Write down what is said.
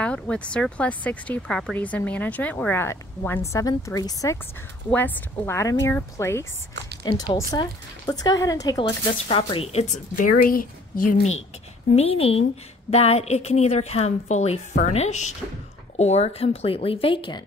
Out with Surplus 60 Properties and Management. We're at 1736 West Lattimer Place in Tulsa. Let's go ahead and take a look at this property. It's very unique, meaning that it can either come fully furnished or completely vacant.